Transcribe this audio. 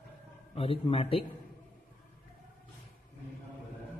Arithmetic.